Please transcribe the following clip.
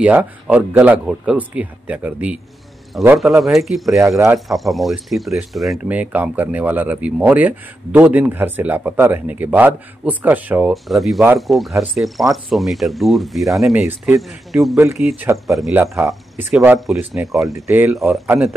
किया और गला घोंटकर उसकी हत्या कर दी। गौरतलब है कि प्रयागराज फाफामऊ स्थित रेस्टोरेंट में काम करने वाला रवि मौर्य 2 दिन घर से लापता रहने के बाद उसका शव रविवार को घर से 500 मीटर दूर वीराने में स्थित ट्यूबवेल की छत पर मिला था। इसके बाद पुलिस ने कॉल डिटेल और अन्य।